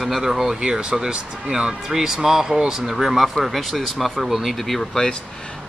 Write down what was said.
Another hole here. So there's, you know, three small holes in the rear muffler. Eventually this muffler will need to be replaced.